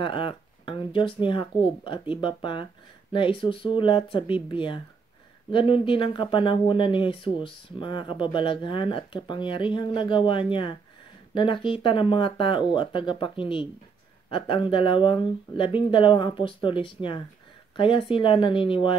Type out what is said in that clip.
Isaac, ang Diyos ni Jacob at iba pa na isusulat sa Biblia. Ganon din ang kapanahunan ni Jesus, mga kababalaghan at kapangyarihang nagawa niya na nakita ng mga tao at tagapakinig, at ang 12 apostoles niya. Kaya sila naniniwala.